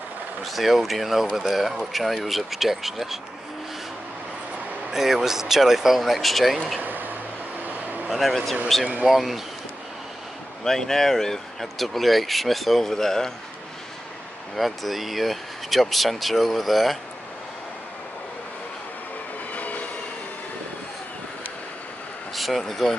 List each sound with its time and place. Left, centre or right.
0.4 s speech: centre
4.9 s speech: centre
6.8 s a sound: right
8.1 s speech: centre
10.6 s speech: centre
14.5 s speech: centre
19.5 s train: left
22.3 s speech: centre